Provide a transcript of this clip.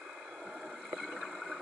(no speech)